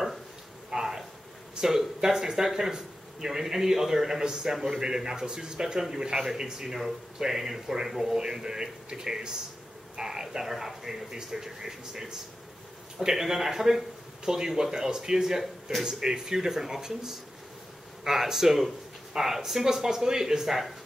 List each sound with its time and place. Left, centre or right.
0.7 s a sound: centre
1.6 s a man's voice: right
2.0 s a man's voice: centre